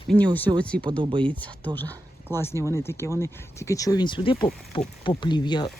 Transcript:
Мені ось оці подобаються теж. Класні вони такі. Вони тільки чого він сюди поплів, я.